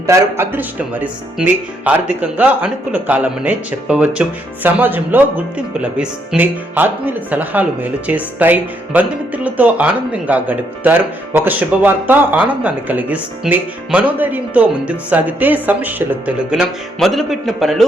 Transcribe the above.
అదృష్టం వరిస్తుంది. ఆర్థికంగా అనుకూల కాలమనే చెప్పవచ్చు. సమాజంలో గుర్తింపు లభిస్తుంది. ఆత్మీయుల సలహాలు మేలు చేస్తాయి. బంధుమిత్రులతో ఆనందంగా గడుపుతారు. ఒక శుభవార్త ఆనందాన్ని కలిగిస్తుంది. మనోధైర్యంతో ముందుకు సాగితే సమస్యలు తొలగున. మొదలుపెట్టిన పనులు.